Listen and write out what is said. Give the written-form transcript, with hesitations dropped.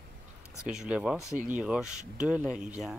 Ce que je voulais voir, c'est les roches de la rivière.